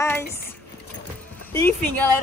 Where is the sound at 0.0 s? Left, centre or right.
Centre.